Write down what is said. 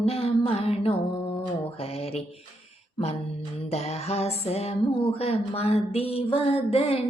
Manohari மந்தஹசமுக Mathivathani.